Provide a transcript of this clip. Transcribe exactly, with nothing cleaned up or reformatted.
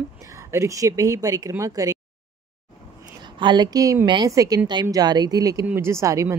रिक्शे पे ही परिक्रमा करें। हालांकि मैं सेकंड टाइम जा रही थी, लेकिन मुझे सारी।